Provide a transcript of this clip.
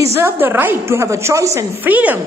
Deserve the right to have a choice and freedom.